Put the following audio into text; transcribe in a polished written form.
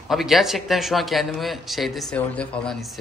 Abi gerçekten şu an kendimi şeyde, Seul'de falan hissediyorum.